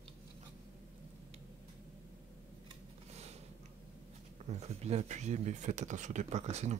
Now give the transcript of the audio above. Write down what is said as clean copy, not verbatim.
Il faut bien appuyer, mais faites attention de ne pas casser non.